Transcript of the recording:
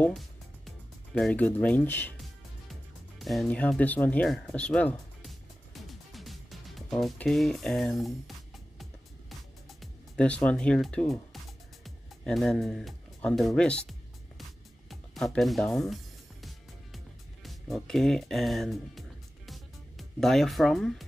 Very good range. And you have this one here as well. Okay, and this one here too. And then on the wrist, up and down. Okay, and diaphragm.